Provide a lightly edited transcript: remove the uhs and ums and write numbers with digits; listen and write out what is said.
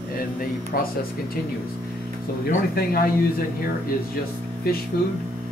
And the process continues. So the only thing I use in here is just fish food.